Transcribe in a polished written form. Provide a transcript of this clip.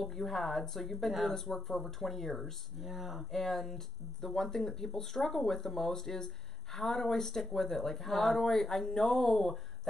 You had. So you've been doing this work for over 20 years. Yeah. And the one thing that people struggle with the most is, how do I stick with it? Like, how do I know